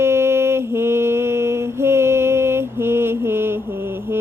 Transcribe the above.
เฮ เฮ เฮ เฮ เฮ เฮ